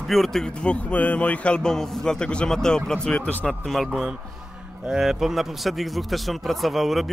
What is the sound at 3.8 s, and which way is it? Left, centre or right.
A man's voice, centre.